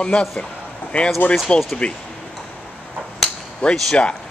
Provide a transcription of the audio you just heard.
Nothing. Hands where they're supposed to be. Great shot.